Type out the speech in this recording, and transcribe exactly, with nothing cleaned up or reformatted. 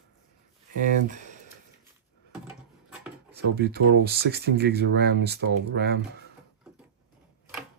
And so it'll be a total sixteen gigs of RAM installed RAM.